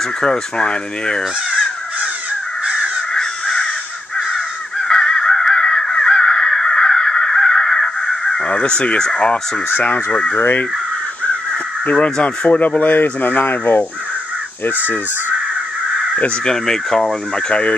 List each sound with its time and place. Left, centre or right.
0.2 s speech: left
3.2 s crow: centre
8.5 s speech: left
10.3 s speech: left
11.8 s speech: left
12.4 s speech: left
16.4 s speech: centre